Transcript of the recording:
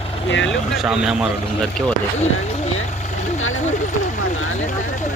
સામે અમારો ડુંગર કેવો દેખાય.